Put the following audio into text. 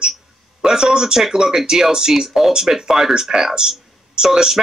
Let's also take a look at DLC's Ultimate Fighters Pass. So the